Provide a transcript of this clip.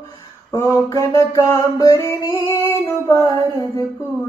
ಓ ಕನಕಾಂಬರಿ ನೀನು ಬಾರದೆ.